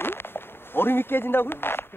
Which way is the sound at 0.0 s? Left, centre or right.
Left.